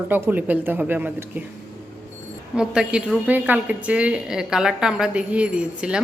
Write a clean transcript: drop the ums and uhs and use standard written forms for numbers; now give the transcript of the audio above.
খুলে ফেলতে হবে আমাদেরকে। মুত্তাকির রুমে কালকে যে কালারটা আমরা দেখিয়ে দিয়েছিলাম।